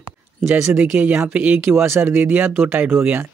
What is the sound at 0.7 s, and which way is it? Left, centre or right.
Speech, right.